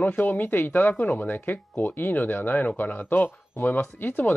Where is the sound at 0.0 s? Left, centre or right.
Left.